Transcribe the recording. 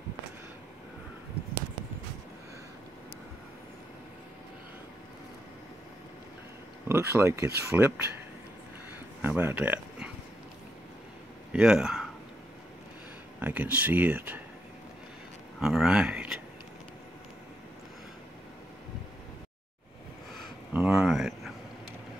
Looks like it's flipped. How about that? Yeah. I can see it. All right. All right.